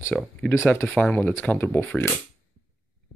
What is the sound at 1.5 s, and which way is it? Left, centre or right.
Speech, left.